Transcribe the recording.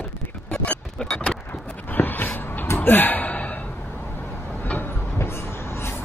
(no speech)